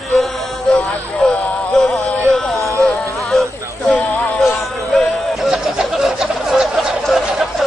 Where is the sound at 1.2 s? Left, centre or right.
Centre.